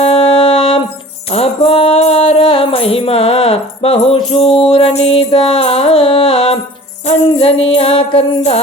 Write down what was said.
ಅಪಾರ ಮಹಿಮಾ ಬಹುಶೂರನೀತ ಅಂಜನಿಯ ಕಂದ.